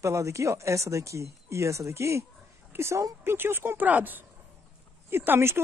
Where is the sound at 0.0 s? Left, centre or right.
Right.